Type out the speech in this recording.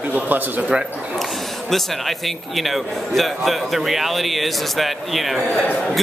Google Plus is a threat? Listen, I think, you know, the reality is that, you know,